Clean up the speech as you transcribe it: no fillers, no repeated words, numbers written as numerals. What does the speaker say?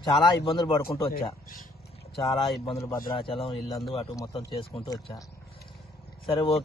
చాలా ఇబ్బందులు పడుకుంటూ వచ్చా. చాలా ఇబ్బందులు భద్రాచలం, ఇల్లందు అటు మొత్తం చేసుకుంటూ వచ్చా. సరే.